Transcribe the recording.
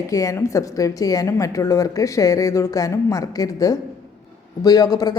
ചെയ്യാനും സബ്സ്ക്രൈബ് ചെയ്യാനും മറ്റുള്ളവർക്ക് ഷെയർ ചെയ്ത് കൊടുക്കാനും മറക്കരുത്. ഉപയോഗപ്രദ.